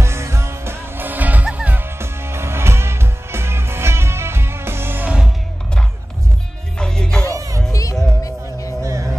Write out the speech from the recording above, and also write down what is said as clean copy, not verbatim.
You know your girlfriend does.